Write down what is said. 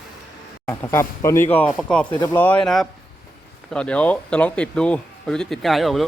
นะครับ ตอนนี้ก็ประกอบเสร็จเรียบร้อยนะครับ ก็เดี๋ยวจะลองติดดูไม่รู้จะติดง่ายหรือเปล่าไม่รู้